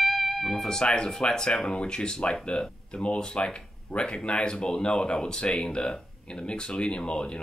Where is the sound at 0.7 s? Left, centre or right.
Left.